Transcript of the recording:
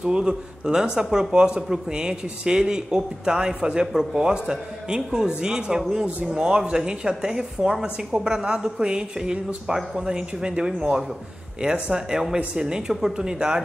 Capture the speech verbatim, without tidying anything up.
Tudo, lança a proposta para o cliente, se ele optar em fazer a proposta, inclusive alguns imóveis a gente até reforma sem cobrar nada do cliente, aí ele nos paga quando a gente vender o imóvel. Essa é uma excelente oportunidade.